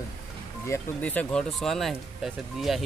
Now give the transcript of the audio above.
জীয়েকটোক দিছে, ঘৰটো চোৱা নাই। তাৰপিছত দি আহি।